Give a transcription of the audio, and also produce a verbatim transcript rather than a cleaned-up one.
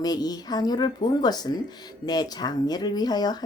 이 향유를 부은 것은 내 장례를 위하여.